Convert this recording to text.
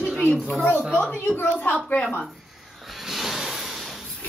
You girls, both of you girls help Grandma.